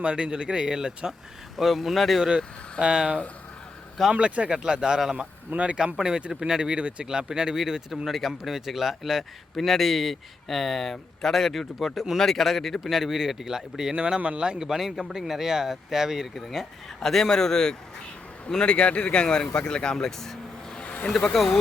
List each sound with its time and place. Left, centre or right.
0.0 s speech: centre
1.5 s speech: centre
2.3 s speech: centre
4.1 s speech: right
4.4 s speech: centre
5.5 s speech: right
5.7 s speech: centre
14.2 s speech: right; by 20.8 s centre
20.8 s vehicle: left
21.3 s speech: centre